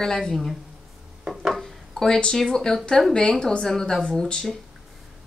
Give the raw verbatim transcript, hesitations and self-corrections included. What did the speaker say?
Levinha. Corretivo eu também tô usando da Vult.